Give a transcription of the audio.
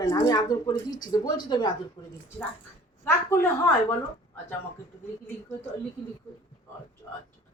আমি আদর করে দিচ্ছি তো, বলছি তো আমি আদর করে দিচ্ছি। রাগ রাগ করলে হয় বলো? আচ্ছা, আমাকে একটু লিখি লিখি তো, লিখি লিখি। আচ্ছা আচ্ছা।